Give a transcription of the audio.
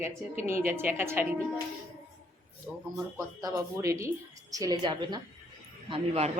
গেছে, ওকে নিয়ে যাচ্ছি, একা ছাড়িনি। তো আমার কর্তাবাবু রেডি, ছেলে যাবে না, আমি বারবার।